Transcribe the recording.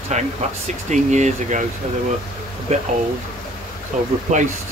Tank about 16 years ago, so they were a bit old. So I've replaced